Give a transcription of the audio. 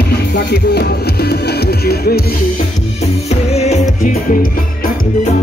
Daqui do alto eu te vejo, eu te vejo. Aqui do alto.